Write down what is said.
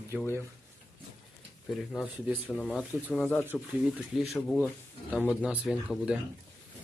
Ділив. Перегнав сюди свиноматку цю назад, щоб в хліві тепліше було. Там одна свинка буде.